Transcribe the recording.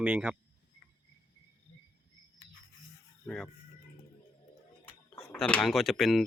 เองครับ นะครับ ด้านหลังก็จะเป็น